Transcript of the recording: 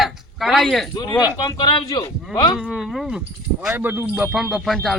કરાઈએ. દૂરી કામ કરાવજો હો. હવે બધું બફન બફન ચાલુ.